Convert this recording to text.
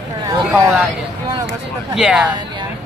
We'll call that. You want to look at the Yeah. One, yeah.